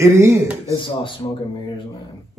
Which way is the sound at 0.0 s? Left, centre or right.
Centre.